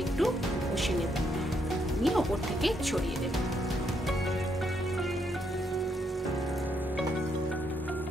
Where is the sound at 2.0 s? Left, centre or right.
Centre.